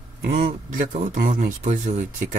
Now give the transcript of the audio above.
Ну, для кого-то можно использовать.